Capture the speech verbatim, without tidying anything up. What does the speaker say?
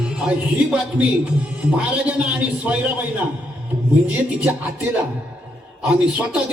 ही बातमी महाराजांना आणि सोयराबाईंना, म्हणजे तिच्या आतेला आम्ही स्वतः.